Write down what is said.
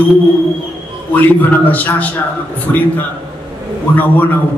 Huu ulivyo na bashasha na kufurika, unauona.